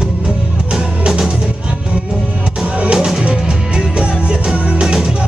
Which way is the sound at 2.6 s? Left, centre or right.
Right.